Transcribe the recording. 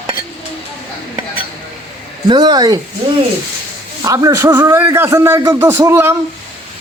মেজো ভাই, আপনার শ্বশুরের গাছের নারকেল তো শুনলাম।